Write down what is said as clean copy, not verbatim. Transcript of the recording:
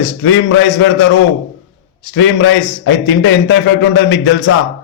Steam rice పెడతారు. Steam rice అవి తింటే ఎంత ఎఫెక్ట్ ఉంటుంది మీకు తెలుసా?